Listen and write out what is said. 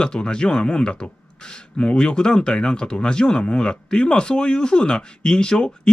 と同じようなもんだと。もう右翼団体なんかと同じようなものだっていう、まあそういうふうな印象。